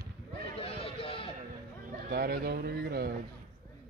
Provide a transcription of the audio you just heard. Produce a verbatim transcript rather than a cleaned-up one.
Dare dobro igra.